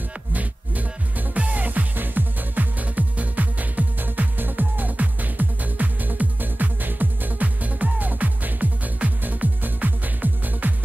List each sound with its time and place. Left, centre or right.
0.3 s music: right